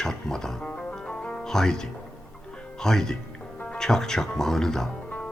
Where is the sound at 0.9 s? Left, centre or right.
Centre.